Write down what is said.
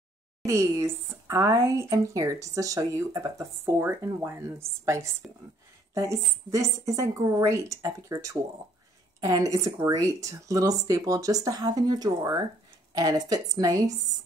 Ladies, I am here just to show you about the 4-in-1 spice spoon. This is a great Epicure tool, and it's a great little staple just to have in your drawer, and it fits nice.